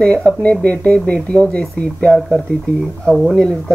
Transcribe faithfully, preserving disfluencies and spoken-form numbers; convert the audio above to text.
अपने बेटे बेटियों जैसी प्यार करती थी. ಆ ಓಣಿಯಲ್ಲಿರ್ತಕ್ಕಂಥ.